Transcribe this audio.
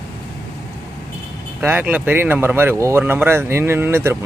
ட்ராக்கில் பெரிய நம்பர் மாதிரி ஒவ்வொரு நம்பராக நின்று நின்று திருப்பணும்.